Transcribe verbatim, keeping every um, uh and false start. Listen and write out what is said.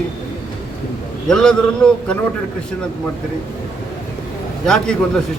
ಎಲ್ಲದರಲ್ಲೂ converted Christian ಅಂತ ಮಾಡ್ತೀರಿ. ಯಾಕೆ ಈ ಗೊಂದಲ ಸೃಷ್ಟಿ?